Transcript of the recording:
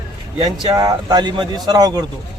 यांच्या तालीमध्ये सराव करतो.